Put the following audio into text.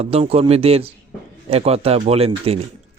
মাধ্যমকর্মীদের একথা বলেন তিনি।